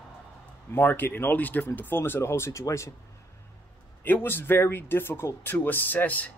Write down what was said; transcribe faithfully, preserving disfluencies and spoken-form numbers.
market and all these different, the fullness of the whole situation, it was very difficult to assess.